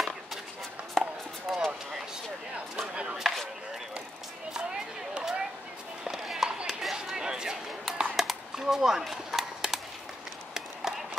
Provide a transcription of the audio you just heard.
Oh, nice. Better reach that in there anyway. 2-1.